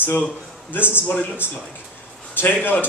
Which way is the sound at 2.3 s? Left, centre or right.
Left.